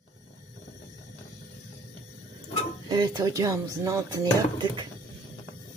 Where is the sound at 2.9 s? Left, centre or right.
Centre.